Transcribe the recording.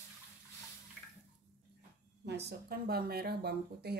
Masukkan bawang merah, bawang putih.